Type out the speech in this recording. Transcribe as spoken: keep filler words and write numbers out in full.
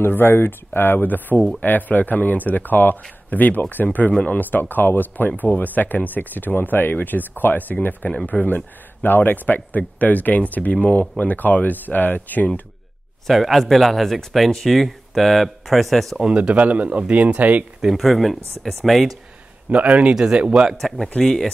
The road uh, with the full airflow coming into the car, the V-box improvement on the stock car was zero point four of a second, sixty to one thirty, which is quite a significant improvement. Now I would expect the, those gains to be more when the car is uh, tuned. So as Bilal has explained to you, the process on the development of the intake, the improvements it's made, not only does it work technically, it's